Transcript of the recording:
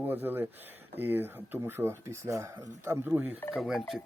Возили, і тому що після там другий кавенчик.